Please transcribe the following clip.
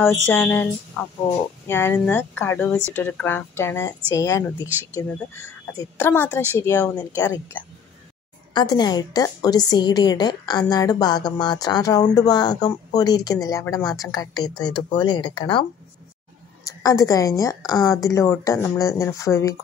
Our channel. അപ്പോൾ ഞാനിന്ന് കടുവ് വെച്ചിട്ടൊരു ക്രാഫ്റ്റാണ് ചെയ്യാൻ ഉദ്ദേശിക്കുന്നത്. അത് എത്രമാത്രം ശരിയാവുമെന്ന് എനിക്കറിയില്ല. അതിനായിട്ട് ഒരു CD-യുടെ ആ നടു ഭാഗം മാത്രം, ആ റൗണ്ട് ഭാഗം പോലെ ഇരിക്കുന്നില്ല, അവിടെ മാത്രം കട്ട് ചെയ്ത് ഇതുപോലെ എടുക്കണം. അത് കഴിഞ്ഞ് അതിലോട്ട് നമ്മൾ ഇങ്ങനെ ഫെവി